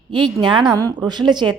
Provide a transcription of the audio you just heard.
ఈ జ్ఞానం ఋషుల చేత.